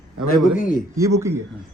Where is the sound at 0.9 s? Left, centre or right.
Centre.